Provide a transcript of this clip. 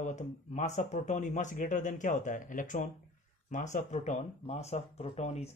होगा? तो mass of proton is much greater than क्या होता है? Electron. Mass of proton is